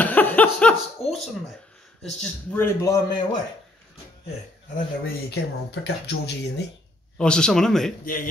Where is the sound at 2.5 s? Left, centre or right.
Centre.